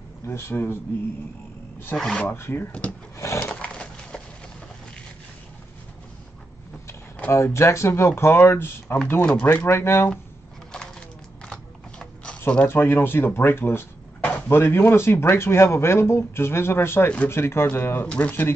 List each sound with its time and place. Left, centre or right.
0.3 s speech: left
2.0 s speech: centre
2.2 s speech: left
3.3 s wood: centre
7.2 s speech: left
8.8 s speech: centre
9.5 s speech: left
10.7 s a sound: centre
12.6 s speech: left
18.0 s speech: centre